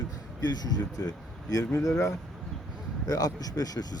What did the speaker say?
Giriş ücreti 20 lira. 65 yaş üzeri.